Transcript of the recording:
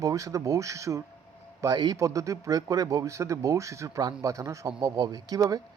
ভবিষ্যতে বহু শিশুর বা এই পদ্ধতি প্রয়োগ করে ভবিষ্যতে বহু শিশুর প্রাণ বাঁচানো সম্ভব হবে। কিভাবে?